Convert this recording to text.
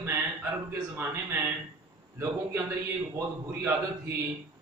में, अरब के ज़माने में लोगों के अंदर ये एक बहुत बुरी आदत थी।